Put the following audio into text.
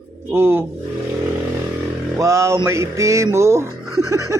Oh. Wow, may itim oh.